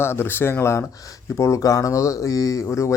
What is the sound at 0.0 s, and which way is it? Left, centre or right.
A man's voice, left.